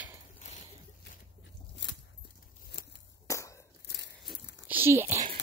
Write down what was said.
Shit.